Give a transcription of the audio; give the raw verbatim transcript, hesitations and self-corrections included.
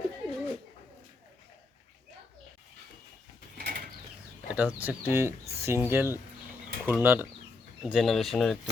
এটা হচ্ছে একটি সিঙ্গেল খুলনার জেনারেশনের একটি।